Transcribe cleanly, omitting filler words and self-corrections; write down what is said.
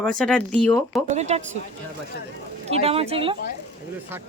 ভালোবাসাটা দিও। ওদের ট্যাক্সি কি দাম আছে এগুলো? এগুলো 60।